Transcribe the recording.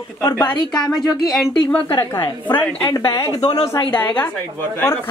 और बारीक काम है जो कि एंटीक वर्क कर रखा है, front end back दोनों साइड आएगा। और